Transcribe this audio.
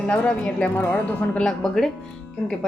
નવરાવીએ એટલે અમારો અડધો ખન કલાક બગડે, કેમ કે.